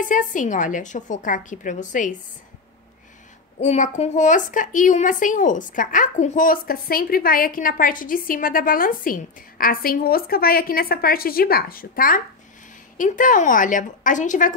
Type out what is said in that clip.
Ser assim, olha, deixa eu focar aqui pra vocês. Uma com rosca e uma sem rosca. A com rosca sempre vai aqui na parte de cima da balancinha. A sem rosca vai aqui nessa parte de baixo, tá? Então, olha, a gente vai